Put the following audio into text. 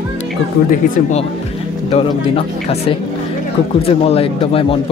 कुकुरदेखि चाहिँ म डराउँदिनँ खासै, कुकुर चाहिँ मलाई एकदमै मन।